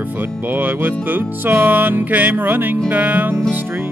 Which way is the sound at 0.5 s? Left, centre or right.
Right.